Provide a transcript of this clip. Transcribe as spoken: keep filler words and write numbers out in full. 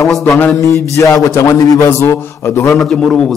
Cyangwa se duhangane n'ibyago cyangwa n'ibibazo uh, duhura nabyo muri ubu.